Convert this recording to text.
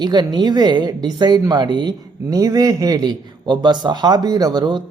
ಈಗ ನೀವೇ ಡಿಸೈಡ್ ಮಾಡಿ, ನೀವೇ ಹೇಳಿ, ಒಬ್ಬ ಸಹಾಬಿರವರು.